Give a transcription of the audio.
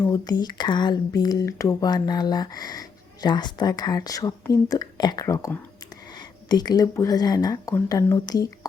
নদী, খাল, বিল, ডোবা, নালা, রাস্তাঘাট সব কিন্তু একরকম। দেখলে বোঝা যায় না কোনটা নদী।